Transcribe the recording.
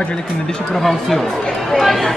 Arlequina, deixa eu provar o seu.